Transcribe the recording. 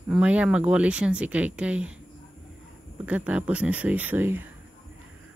Mamaya magwalis yan si Kaikai. Pagkatapos ni Soy Soy.